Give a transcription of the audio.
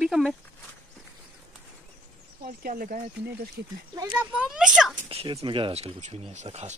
भी कम है। और क्या लगाया तूने इधर खेत में? खेत में क्या है आजकल कुछ भी नहीं है ऐसा खास।